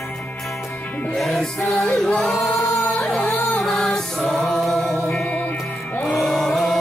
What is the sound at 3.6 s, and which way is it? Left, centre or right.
Music, centre.